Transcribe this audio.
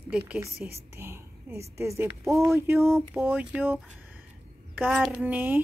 ¿De qué es este? Este es de pollo, pollo, carne.